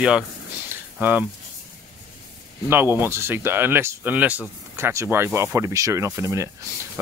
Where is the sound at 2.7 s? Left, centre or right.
Centre.